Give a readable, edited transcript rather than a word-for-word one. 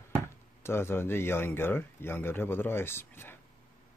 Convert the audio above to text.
자, 그래서 이제 연결해 보도록 하겠습니다.